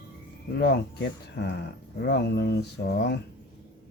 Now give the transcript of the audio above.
ร่อง75ร่อง12